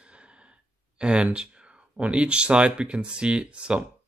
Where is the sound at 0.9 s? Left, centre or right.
Right.